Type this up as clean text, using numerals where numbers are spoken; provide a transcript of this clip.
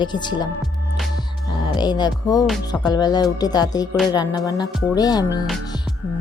রেখেছিলাম। আর এই দেখো, সকালবেলায় উঠে তাড়াতাড়ি করে রান্নাবান্না করে আমি।